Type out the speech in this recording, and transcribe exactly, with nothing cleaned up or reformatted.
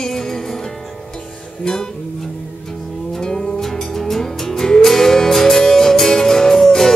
No more.